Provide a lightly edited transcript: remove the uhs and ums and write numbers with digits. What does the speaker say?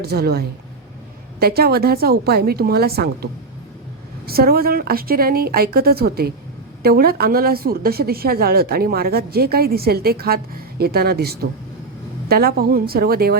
झालो आहे. त्याच्या वधाचा उपाय मी तुम्हाला सांगतो. सर्वजण आश्चर्याने ऐकतच होते. तेवढ्यात अनलासूर दशदिशा जाळत आणि मार्गात जे काही दिसेल ते खात येताना दिसतो. त्याला पाहून सर्व देवांनी.